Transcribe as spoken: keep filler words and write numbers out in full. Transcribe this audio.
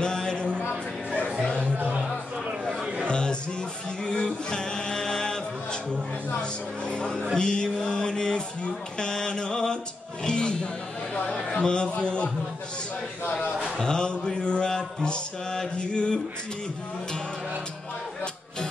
Light up, light up, as if you have a choice, even if you cannot hear my voice, I'll be right beside you, dear.